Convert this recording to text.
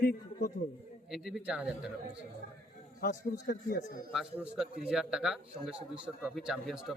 কত? Entry fee 4000 টাকা পড়েছে। ফার্স্ট পুরস্কার কি আছে? ফার্স্ট পুরস্কার 30,000 টাকা, সঙ্গে সঙ্গে বিশ্ব trophy, champions trophy.